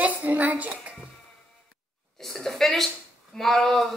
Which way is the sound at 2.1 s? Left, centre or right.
Centre.